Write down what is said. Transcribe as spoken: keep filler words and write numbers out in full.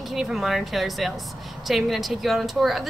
Keeney from Modern Trailer Sales. Today I'm going to take you on a tour of the